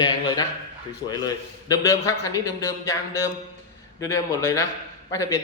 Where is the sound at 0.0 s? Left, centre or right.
Centre.